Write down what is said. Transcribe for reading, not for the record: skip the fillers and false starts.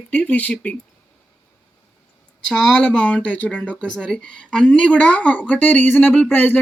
Free shipping. చాలా బాగుంటాయి చూడండి ఒక్కసారి. అన్నీ కూడా ఒకటే రీజనబుల్ ప్రైస్లో.